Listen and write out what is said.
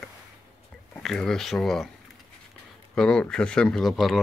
Che adesso va, però c'è sempre da parlare.